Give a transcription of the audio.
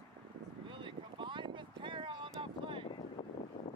Lily combined with Tara on that play.